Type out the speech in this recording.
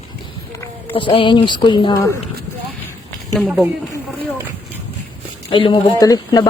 Tapos ayan yung school na lumubog. Ay, lumubog tuloy. Naba.